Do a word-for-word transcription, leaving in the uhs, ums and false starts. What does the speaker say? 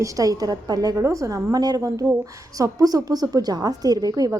ಇಷ್ಟ ಈ ಥರದ ಪಲ್ಯಗಳು. ಸೊ ನಮ್ಮ ಮನೆಯವ್ರಿಗಂತೂ ಸೊಪ್ಪು ಸೊಪ್ಪು ಸೊಪ್ಪು ಜಾಸ್ತಿ ಇರಬೇಕು. ಇವಾಗ.